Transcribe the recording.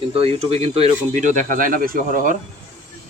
কিন্তু ইউটিউবে কিন্তু এরকম ভিডিও দেখা যায় না বেশি অহরহর।